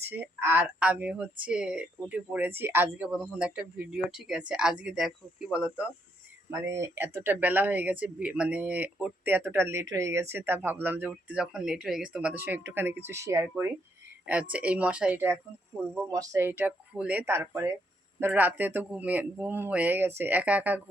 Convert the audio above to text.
আর আমি হচ্ছে উঠে পড়েছি। আজকে নতুন একটা ভিডিও, ঠিক আছে। আজকে দেখো কি বলতো, মানে এতটা বেলা হয়ে গেছে, মানে উঠতে এতটা লেট হয়ে গেছে। তা ভাবলাম যে উঠতে যখন লেট হয়ে গেছে তোমাদের সঙ্গে একটুখানি কিছু শেয়ার করি। আচ্ছা, এই মশারিটা এখন খুলবো, মশারিটা খুলে তারপরে ধরো রাতে তো ঘুম হয়ে গেছে, একা একা।